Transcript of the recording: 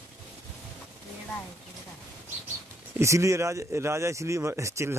टेढ़ा है, टेढ़ा। इसलिए राजा इसलिए चिल्ला।